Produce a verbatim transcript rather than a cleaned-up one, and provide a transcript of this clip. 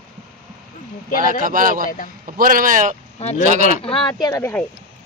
बाळा खा, बाळा खा. पोराला माझ्या हा, हा त्याला बी आहे.